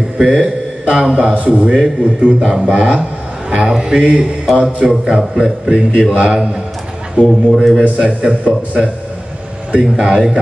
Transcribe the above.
Apik, tambah suwe kudu tambah apik, aja gablek pringkilan. Umure wis 50 kok sek tingkahe.